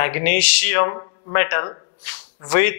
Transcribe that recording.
Magnesium metal with.